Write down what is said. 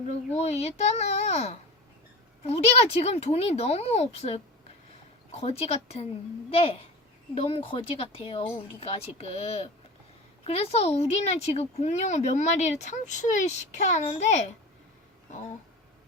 그리고 일단은 우리가 지금 돈이 너무 없어요. 거지 같은데 너무 거지 같아요, 우리가 지금. 그래서 우리는 지금 공룡을 몇 마리를 창출시켜야 하는데.